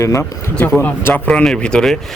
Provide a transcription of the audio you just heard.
না, জাফরানের ভিতরে।